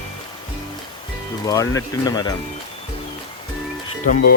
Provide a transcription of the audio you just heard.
ഇത് വാൾനട്ടിന്റെ മരമാണ്. ഇഷ്ടം.